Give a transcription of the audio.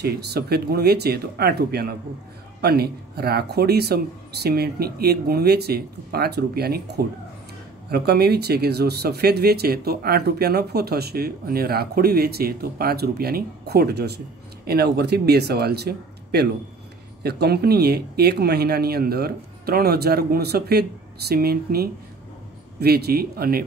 છે, સફેદ ગુણ વેચે તો 8 રૂપિયા નફો અને રાખોડી સિમેન્ટની એક ગુણ વેચે તો 5 રૂપિયાની ખોટ. રકમ એવી છે કે જો સફેદ વેચે તો 8 રૂપિયા નફો થશે અને રાખોડી વેચે તો 5 રૂપિયાની ખોટ જશે. એના ઉપરથી બે સવાલ છે. પહેલો કે કંપનીએ એક મહિનાની અંદર 3000 ગુણ સફેદ સિમેન્ટની વેચી અને